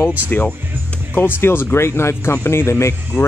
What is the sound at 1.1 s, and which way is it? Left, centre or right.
Speech, left.